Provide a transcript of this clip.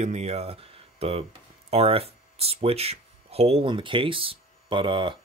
In the RF switch hole in the case, but